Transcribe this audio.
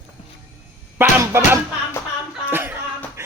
Pam, pam, pam.